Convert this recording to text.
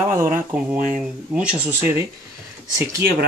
Lavadora, como en muchas sucede, se quiebra.